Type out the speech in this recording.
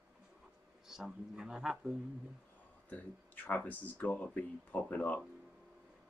Something's gonna happen. Travis has got to be popping up.